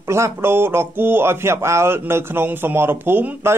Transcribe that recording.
ផ្លាស់ប្ដូរដ៏គួរឲ្យភ្ញាក់ផ្អើលនៅក្នុងសមរភូមិដោយ។